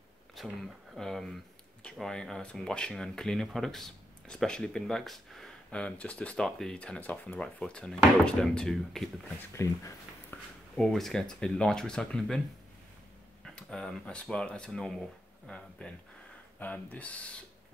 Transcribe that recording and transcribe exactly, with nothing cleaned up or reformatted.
Some um, drying, uh, some washing and cleaning products, especially bin bags, um, just to start the tenants off on the right foot and encourage them to keep the place clean. Always get a large recycling bin, um, as well as a normal uh, bin. Um, this